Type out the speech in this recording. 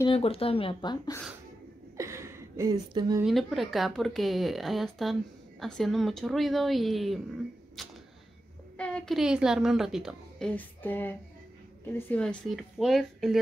En el cuarto de mi papá. Me vine por acá porque allá están haciendo mucho ruido y quería aislarme un ratito. ¿Qué les iba a decir? Pues el día